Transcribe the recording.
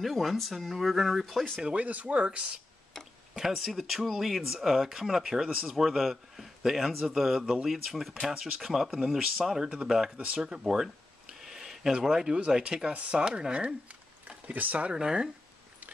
New ones, and we're going to replace it. The way this works, kind of see the two leads coming up here. This is where the ends of the leads from the capacitors come up, and then they're soldered to the back of the circuit board. And what I do is I take a soldering iron,